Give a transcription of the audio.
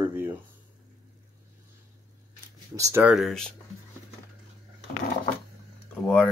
Review. Some starters. The water.